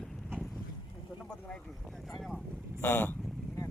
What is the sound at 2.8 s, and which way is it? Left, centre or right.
Speech, left.